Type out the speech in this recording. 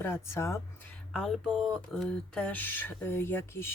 Praca, albo też jakiś